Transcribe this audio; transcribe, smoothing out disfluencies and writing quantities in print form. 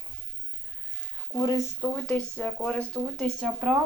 Користуйтеся, користуйтеся правом.